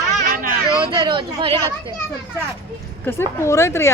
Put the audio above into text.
रोज रोज भारी लागते. कसे पोरं आहेत रे.